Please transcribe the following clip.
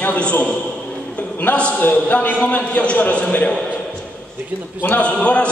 Зону. У нас в даний момент, я вчора заміряв, у нас у два рази.